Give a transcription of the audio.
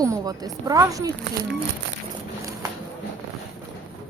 Справжню ціну.